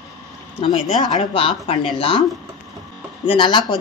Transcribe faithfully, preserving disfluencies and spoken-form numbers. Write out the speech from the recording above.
நம்ம இதை அடுப்பை ஆஃப் பண்ணிடலாம். இது நல்லா கொ.